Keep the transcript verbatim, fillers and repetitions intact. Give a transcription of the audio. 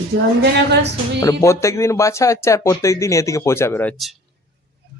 ঝনঝনা করে মানে প্রত্যেক দিন বাছা হচ্ছে আর প্রত্যেক দিন এ থেকে পচা বেরোচ্ছে।